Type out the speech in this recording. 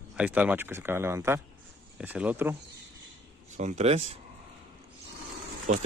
Ahí está el macho que se acaba de levantar. Es el otro. Son tres.